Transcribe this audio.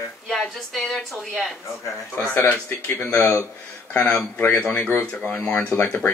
Yeah, just stay there till the end. Okay. So instead of keeping the kind of reggaeton groove, to going more into like the break.